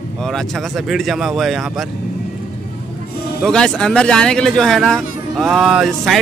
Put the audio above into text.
और अच्छा खासा भीड़ जमा हुआ है यहाँ पर। तो गाइस अंदर जाने के लिए जो है ना साइड।